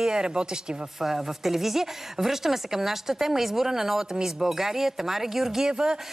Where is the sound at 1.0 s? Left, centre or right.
Centre.